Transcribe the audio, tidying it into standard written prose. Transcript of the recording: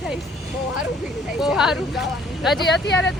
બહુ સારું ફીલ થાય. બહુ સારું. હજી અત્યારે.